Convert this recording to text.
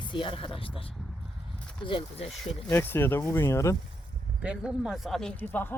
Arkadaşlar. Güzel güzel şöyle. Eksiye de bugün yarın. Belli olmaz. Ali bir bakar.